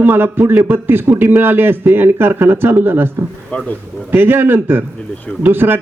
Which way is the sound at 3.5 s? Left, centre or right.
Centre.